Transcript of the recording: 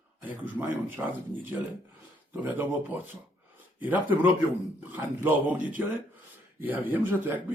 A jak już mają czas w niedzielę, to wiadomo po co. I raptem robią handlową niedzielę. I ja wiem, że to jakby